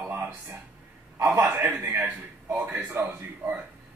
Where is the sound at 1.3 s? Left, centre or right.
Right.